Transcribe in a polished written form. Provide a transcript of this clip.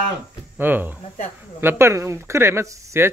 เออ แล้วเปิ้นคือได้มาเสีย